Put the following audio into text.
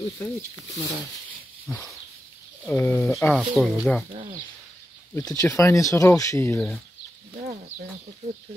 Uite aici cât mărar. Acolo, da. Da. Uite ce faine sunt roșiile. Da, păi am făcut.